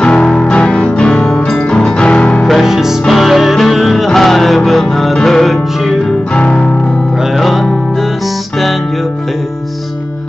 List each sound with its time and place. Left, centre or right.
0.0 s music: centre
2.4 s music: centre
6.3 s music: centre
7.3 s music: centre